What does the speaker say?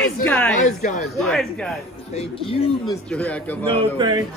Wise Guys. Wise Guys. Wise Guys. Thank you, Mr. Raccomanno. No, thank